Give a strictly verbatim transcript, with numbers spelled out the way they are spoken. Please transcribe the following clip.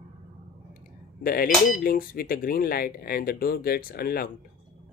The L E D blinks with a green light and the door gets unlocked.